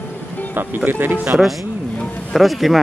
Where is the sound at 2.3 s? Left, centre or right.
Centre.